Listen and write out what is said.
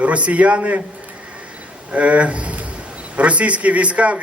Росіяни, російські війська.